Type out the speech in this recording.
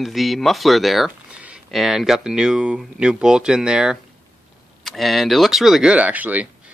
The muffler there, and got the new bolt in there, and it looks really good actually.